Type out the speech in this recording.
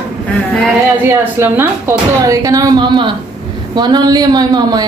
হ্যাঁ, আজকে আসলাম না কত। আর এখানে আমার মামা, one only my মামা।